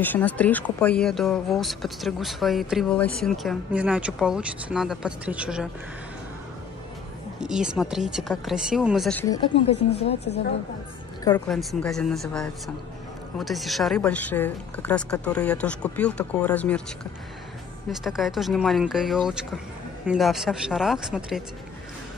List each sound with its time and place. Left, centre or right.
0.0 s a woman's voice: centre
7.3 s a woman's voice: centre
9.7 s speech: left
11.4 s a woman's voice: centre
17.8 s a woman's voice: centre